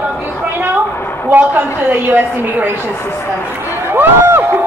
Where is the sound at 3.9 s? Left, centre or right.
Right.